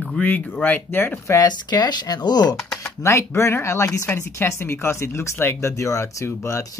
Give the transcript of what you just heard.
Grig right there, the fast cash, and oh, Night Burner. I like this fantasy casting because it looks like the Diora too, but